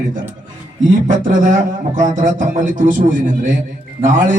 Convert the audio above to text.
ಹೇಳಿದ್ದಾರೆ. ಈ ಪತ್ರದ ಮುಖಾಂತರ ತಮ್ಮಲ್ಲಿ ತಿಳಿಸುವುದೇನೆಂದರೆ, ನಾಳೆ.